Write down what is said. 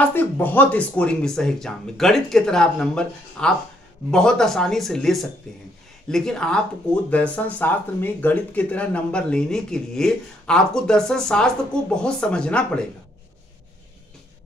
एक बहुत स्कोरिंग विषय है एग्जाम में, गणित के तरह आप नंबर आप बहुत आसानी से ले सकते हैं, लेकिन आपको दर्शन शास्त्र में गणित की तरह नंबर लेने के लिए आपको दर्शन शास्त्र को बहुत समझना पड़ेगा।